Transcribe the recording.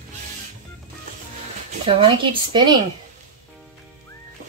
Do I want to keep spinning?